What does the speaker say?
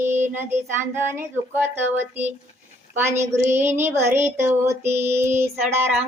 नदी चांदणे झुकत होती, पाणी गृहिणी भरीत होती. सडा.